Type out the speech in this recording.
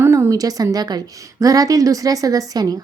रामनवमीच्या संध्याकाळी घरातील दुसऱ्या सदस्याने.